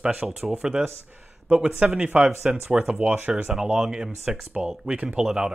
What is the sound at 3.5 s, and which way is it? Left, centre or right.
Speech, centre.